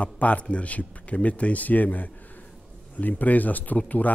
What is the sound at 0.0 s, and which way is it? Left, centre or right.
Speech, left.